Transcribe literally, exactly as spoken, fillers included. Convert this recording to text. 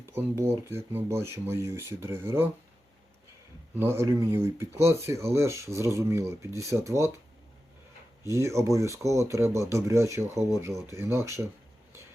On board, як ми бачимо, є усі драйвера на алюмінієвій підкладці, але ж зрозуміло, п'ятдесят ват, її обов'язково треба добряче охолоджувати, інакше.